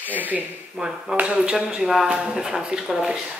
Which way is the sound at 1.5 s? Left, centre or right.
Centre.